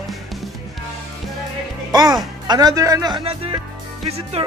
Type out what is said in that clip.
Oh, another visitor.